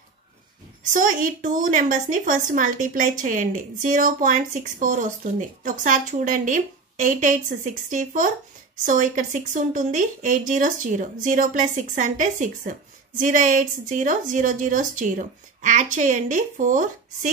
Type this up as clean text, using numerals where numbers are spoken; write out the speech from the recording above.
So ఈ two నెంబర్స్ని first multiply చేయండి, 0.64 వస్తుంది. ఒకసారి చూడండి, 8 8 64. సో ఇక్కడ 6 ఉంటుంది, 8 0 0, 0 + 6 అంటే 6, 0 8 0 0 0 0. యాడ్ చేయండి, 4 6.